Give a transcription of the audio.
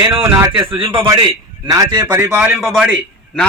నేను నాచే సృజింపబడి, నాచే పరిపాలింపబడి, నా.